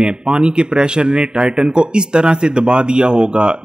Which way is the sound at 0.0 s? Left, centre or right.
Right.